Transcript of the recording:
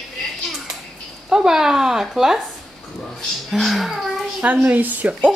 Оба! Класс! Класс. А ну еще. О!